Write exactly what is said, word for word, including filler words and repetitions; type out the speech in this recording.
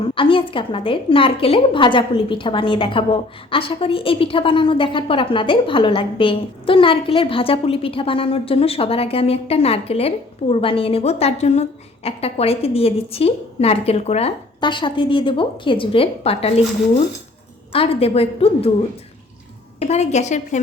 আমি আজকে আপনাদের নারকেলের ভাজা পুলি পিঠা বানিয়ে দেখাবো। আশা করি এই পিঠা বানানো দেখার পর আপনাদের ভালো লাগবে। তো নারকেলের ভাজা পুলি পিঠা বানানোর জন্য সবার আগে আমি একটা নারকেলের পুর বানিয়ে নেব। তার জন্য একটা কড়াইতে দিয়ে দিচ্ছি নারকেল কোড়া, তার সাথে দিয়ে দেব খেজুরের পাটালি গুড় আর দেব একটু দুধ। এবারে গ্যাসের ফ্লেম।